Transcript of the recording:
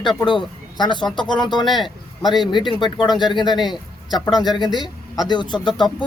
అప్పుడు తన సొంత కులంతోనే మరి మీటింగ్ పెట్టుకోవడం జరిగిందని చెప్పడం జరిగింది. అది శుద్ధ తప్పు.